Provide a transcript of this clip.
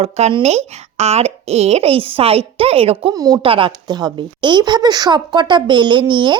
দরকার নেই। আর এর এই সাইডটা এরকম মোটা রাখতে হবে। এইভাবে সবকটা বেলে নিয়ে।